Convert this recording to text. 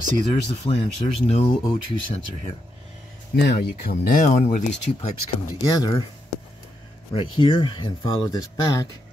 See, there's the flange. There's no O2 sensor here. Now you come down where these two pipes come together right here and follow this back.